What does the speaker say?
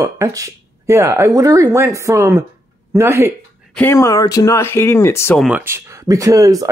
Actually, yeah, I literally went from not hating my art to not hating it so much because